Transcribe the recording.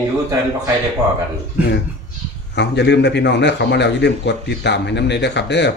อยู่แต่บ่ใครได้พ้อกัน เออ เอาอย่าลืมนะพี่น้องเด้อ เข้ามาแล้วอย่าลืมกดติดตามให้นำเด้อครับเด้อ